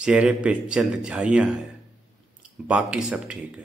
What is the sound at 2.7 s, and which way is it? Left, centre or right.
Speech, centre.